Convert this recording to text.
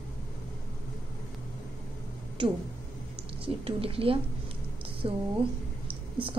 2, सो 2 लिख लिया। सो इसका।